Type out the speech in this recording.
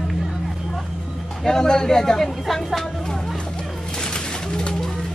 Jangan dia, jangan.